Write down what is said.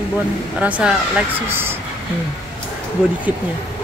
Bon rasa Lexus. Body kitnya.